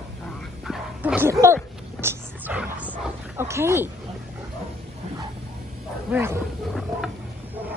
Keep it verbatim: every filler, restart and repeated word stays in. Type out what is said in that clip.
Go get it. Oh, Jesus Christ. Okay. Where is it?